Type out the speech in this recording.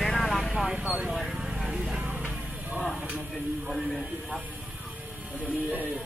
น่ารักคอยตอน มันเป็นบริเวณที่พัก มันจะมี